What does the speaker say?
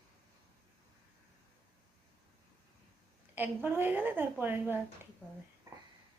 একবার হয়ে গেলে তারপরের বার ঠিক হবে।